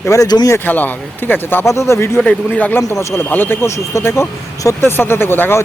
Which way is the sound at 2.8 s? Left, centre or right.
Left.